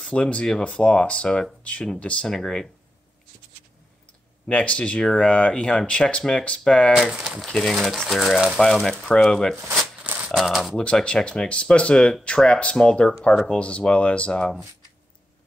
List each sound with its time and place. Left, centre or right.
0.0 s speech: centre
2.2 s speech: centre
4.5 s speech: left
7.4 s speech: centre
11.1 s speech: centre